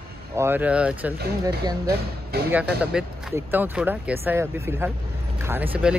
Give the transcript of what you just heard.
और चलते हैं घर के अंदर। वेदिका का तबीयत देखता हूँ थोड़ा कैसा है अभी फ़िलहाल। खाने से पहले।